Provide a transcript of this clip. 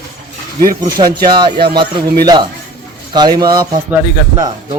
वीर पुरुषांच्या या मातृभूमीला काळीमा फासणारी घटना.